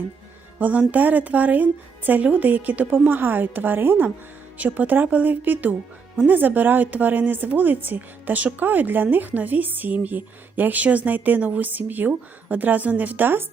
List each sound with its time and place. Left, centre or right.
0.6 s a woman's voice: right
4.5 s speech: right